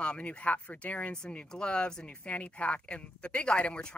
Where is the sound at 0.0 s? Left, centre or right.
Left.